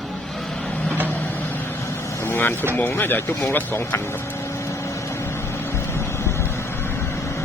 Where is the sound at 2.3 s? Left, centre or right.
Left.